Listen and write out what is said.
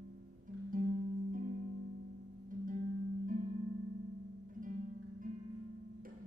(no speech)